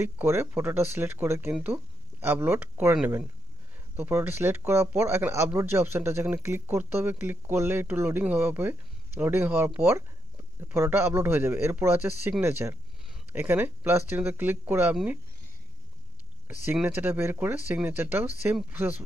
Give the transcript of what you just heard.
Click করে ফটোটা select করে কিন্তু আপলোড করে নেবেন। তো ফটোটা সিলেক্ট করার পর এখানে আপলোড যে অপশানটা, যেখানে ক্লিক করতে হবে। ক্লিক করলে একটু লোডিং হবে, লোডিং হওয়ার পর ফটোটা আপলোড হয়ে যাবে। এরপর আছে সিগনেচার, এখানে প্লাস চিহ্নতে ক্লিক করে আপনি সিগনেচারটা বের করে সিগনেচারটাও সেম প্রসেস।